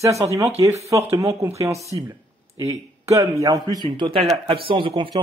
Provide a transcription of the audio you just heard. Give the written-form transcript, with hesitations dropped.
C'est un sentiment qui est fortement compréhensible. Et comme il y a en plus une totale absence de confiance